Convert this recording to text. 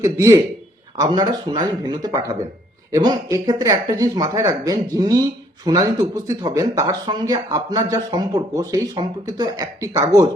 দিয়ে আপনারা শুনানি ভেন্যুতে পাঠাবেন। এবং এক্ষেত্রে একটা জিনিস মাথায় রাখবেন, যিনি শুনানিতে উপস্থিত হবেন তার সঙ্গে আপনার যা সম্পর্ক সেই সম্পর্কিত একটি কাগজ।